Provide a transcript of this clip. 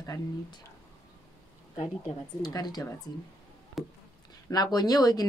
Ka nnete. Ka ditaba tsena. Ka ditaba tsena. Nakong eo ke.